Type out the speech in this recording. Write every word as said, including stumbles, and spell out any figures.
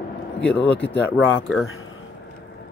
Get a look at that rocker.